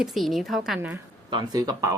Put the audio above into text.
14 นิ้วเท่ากันนะ ตอนซื้อกระเป๋า